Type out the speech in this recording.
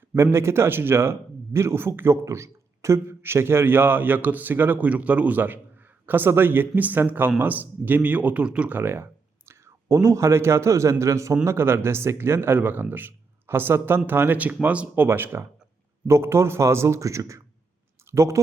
Memlekete açacağı bir ufuk yoktur. Tüp, şeker, yağ, yakıt, sigara kuyrukları uzar. Kasada 70 sent kalmaz, gemiyi oturtur karaya. Onu harekata özendiren, sonuna kadar destekleyen Erbakan'dır. Hasattan tane çıkmaz, o başka. Doktor Fazıl Küçük. Doktor.